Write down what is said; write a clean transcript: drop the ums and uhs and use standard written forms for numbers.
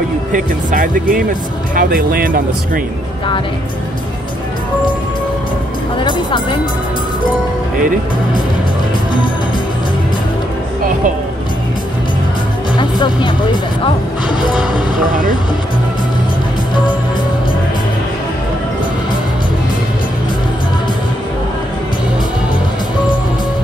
You pick inside the game, it's how they land on the screen. Got it. Oh, that'll be something. 80. Oh. I still can't believe it. Oh. 400.